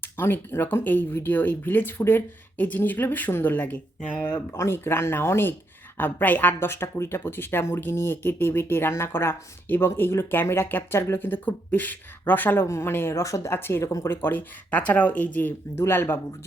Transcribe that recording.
অনেক রকম এই ভিডিও, এই ভিলেজ ফুডের এই জিনিসগুলো বেশ সুন্দর লাগে। অনেক রান্না, অনেক প্রায় 8-10টা 20টা 25টা মুরগি নিয়ে কেটে বেটে রান্না করা, এবং এইগুলো ক্যামেরা ক্যাপচারগুলো কিন্তু খুব বেশ রসালো, মানে রসদ আছে এরকম করে করে। তাছাড়াও এই যে দুলাল বাবুর।